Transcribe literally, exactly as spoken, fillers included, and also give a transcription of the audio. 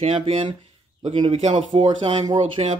Champion, looking to become a four-time world champion.